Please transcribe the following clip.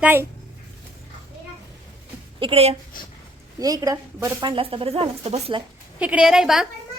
काय? इकडे ये, ये इकडं. बरं पांडलं असतं, बरं झालं असतं. बसला. इकडे ये रायबा.